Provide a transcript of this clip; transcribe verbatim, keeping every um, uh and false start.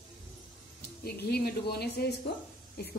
ये घी में डुबोने से इसको इसको।